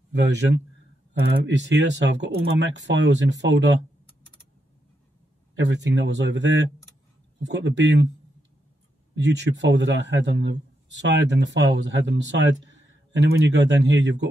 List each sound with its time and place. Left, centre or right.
0.1 s a man's voice: right
5.6 s a man's voice: right